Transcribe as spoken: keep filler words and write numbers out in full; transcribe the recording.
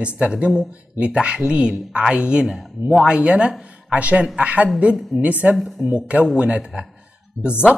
نستخدمه لتحليل عينة معينة عشان أحدد نسب مكوناتها بالظبط.